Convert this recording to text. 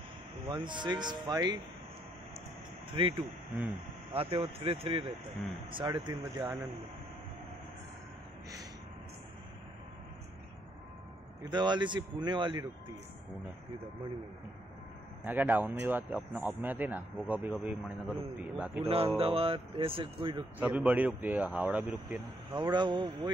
16532 आते वो 33 रहता है। 3:30 बजे आनंद में। इधर वाली सी पुणे वाली रुकती है। पुणे इधर मणिनगर। यहाँ क्या डाउन में जो आते अपने अप में आते हैं ना, वो कभी कभी मणिनगर रुकती है, बाकी तो अहमदाबाद ऐसे कोई रुकती है। सभी बड़ी रुकती है, हावड़ा भी रुकती है ना। हावड़ा वो।